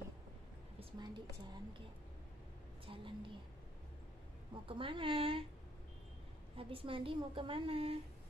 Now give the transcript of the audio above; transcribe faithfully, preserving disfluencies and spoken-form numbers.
Habis mandi jalan kayak jalan dia. Mau kemana? Habis mandi mau kemana?